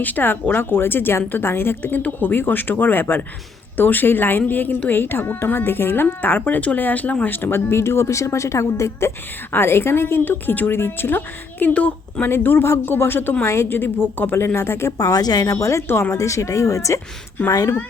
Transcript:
জিনিসটা ওরা করেছে, জ্যান্ত দাঁড়িয়ে থাকতে কিন্তু খুবই কষ্টকর ব্যাপার। তো সেই লাইন দিয়ে কিন্তু এই ঠাকুরটা আমরা দেখে নিলাম। তারপরে চলে আসলাম হাসনাবাদ বিডিও অফিসের পাশে ঠাকুর দেখতে। আর এখানে কিন্তু খিচুড়ি দিচ্ছিল, কিন্তু মানে দুর্ভাগ্যবশত মায়ের যদি ভোগ কপালে না থাকে পাওয়া যায় না বলে, তো আমাদের সেটাই হয়েছে। মায়ের।